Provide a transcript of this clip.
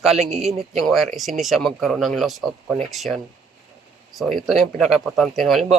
Sakaling iinit yung wire is hindi siya magkaroon ng loss of connection. So ito yung pinaka-importante. No? Halimbawa,